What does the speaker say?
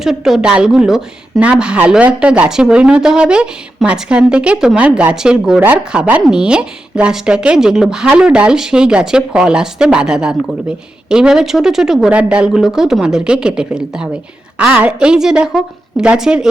ছোট্ট ডালগুলো না ভালো একটা গাছে পরিণত হবে, মাঝখান থেকে তোমার গাছের গোড়ার খাবার নিয়ে গাছটাকে যেগুলো ভালো ডাল সেই গাছে ফল আসতে বাধা দান করবে। এইভাবে ছোট ছোট গোড়ার ডালগুলোকেও তোমাদেরকে কেটে ফেলতে হবে। আর এই যে দেখো গাছের।